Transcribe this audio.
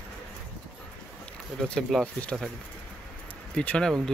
এটা হচ্ছে ব্লাউজ পিসটা থাকবে পিছনে এবং দুই।